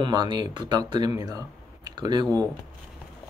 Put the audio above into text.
많이 부탁드립니다. 그리고.